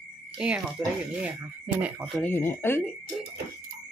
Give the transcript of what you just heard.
นี่ไงของตัวเล็กอยู่นี่ไงคะนี่เนี่ยของตัวเล็กอยู่นี่เอ้ย